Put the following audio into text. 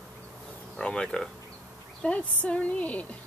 I'll make a... That's so neat.